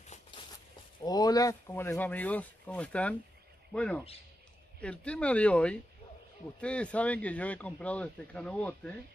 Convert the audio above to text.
Hola, ¿cómo les va, amigos? ¿Cómo están? Bueno, el tema de hoy, ustedes saben que yo he comprado este canobote.